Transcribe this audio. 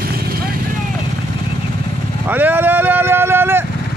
Allez, allez, allez, allez, allez, allez.